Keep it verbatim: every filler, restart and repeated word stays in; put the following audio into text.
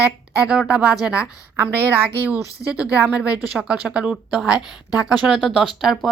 এক এগারোটা বাজে না, আমরা এর আগেই উঠছি, যেহেতু গ্রামের বাড়ি একটু সকাল সকাল উঠতে হয়। ঢাকা শহরে তো দশটার পর।